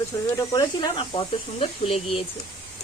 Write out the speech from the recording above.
ছোট ছোট করেছিলাম আর কত সুন্দর ফুলে গিয়েছে।